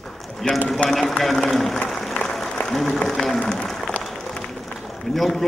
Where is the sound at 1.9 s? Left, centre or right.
Centre.